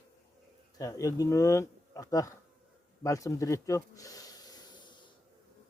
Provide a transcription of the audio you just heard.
자, 여기는 아까 말씀드렸죠.